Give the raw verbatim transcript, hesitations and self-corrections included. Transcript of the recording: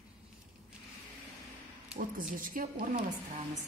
Өткізгішке орналастырамыз.